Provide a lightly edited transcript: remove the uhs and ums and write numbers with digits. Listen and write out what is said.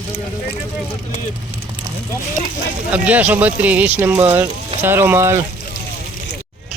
1132, 20 number, સારો માલ.